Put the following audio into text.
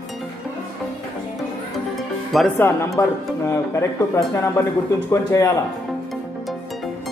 వరుస number correct ప్రశ్న నంబర్ని గుర్తుంచుకొని చేయాలా.